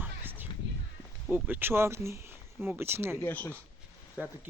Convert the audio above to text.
Був би чорний, йому би ціни не Іде щось. Все-таки.